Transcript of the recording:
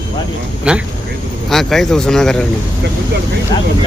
அண்ணா, கை தூக்க சொன்னால் கரெக்டாக.